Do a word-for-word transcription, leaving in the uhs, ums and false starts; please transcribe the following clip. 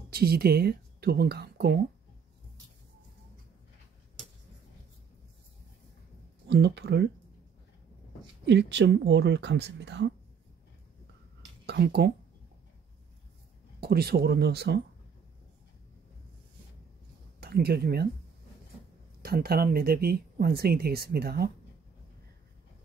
지지대에 두 번 감고 원로프를 일 점 오를 감습니다. 감고 고리 속으로 넣어서 당겨주면 탄탄한 매듭이 완성이 되겠습니다.